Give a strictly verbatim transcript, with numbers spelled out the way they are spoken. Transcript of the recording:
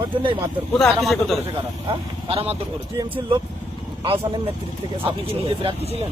জন্যই মারধর। কোথায় আটকেছে, কোথায়? কারা? হ্যাঁ? কারা মারধর করেছে? টিএমসির লোক, আহসানের নেতৃত্ব থেকে। আপনি কি নিজে প্রার্থী ছিলেন?